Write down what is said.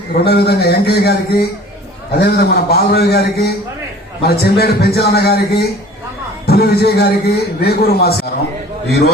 రెండో విధంగా వెంకయ్య గారికి, అదేవిధంగా మన బాలరవి గారికి, మన చెంబేటి పెంచలన్న గారికి, పులి విజయ్ గారికి, వేగూరు మా ఈ.